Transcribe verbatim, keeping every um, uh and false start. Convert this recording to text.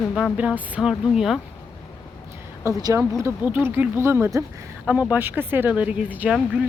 Ben biraz sardunya alacağım. Burada bodurgül bulamadım. Ama başka seraları gezeceğim. Gül